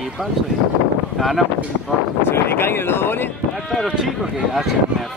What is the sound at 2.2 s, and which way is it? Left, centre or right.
Speech, left.